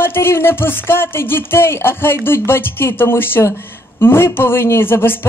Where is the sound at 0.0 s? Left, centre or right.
Left.